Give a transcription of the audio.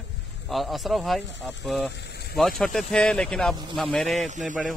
और अशरफ भाई, आप बहुत छोटे थे लेकिन आप मेरे इतने बड़े।